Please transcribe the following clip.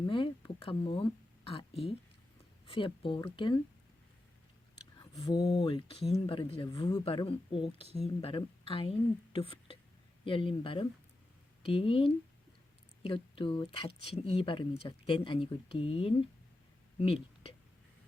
복합 모음 아이, verborgen, wohl 긴 발음이죠. V 발음, O 긴 발음, ein Duft 열린 발음, den 이것도 닫힌 이 발음이죠. den 아니고 den mild.